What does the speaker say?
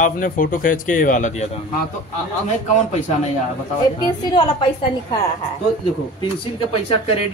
आपने फोटो खींच के ये वाला दिया था। हाँ, तो हमें कौन पैसा नहीं आया बताओ? ये पेंशन वाला पैसा निकला है। तो देखो, पेंशन का पैसा क्रेडिट।